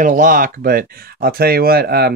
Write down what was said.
a lock, but I'll tell you what,